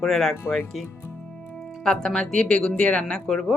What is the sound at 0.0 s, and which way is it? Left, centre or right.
Speech, centre.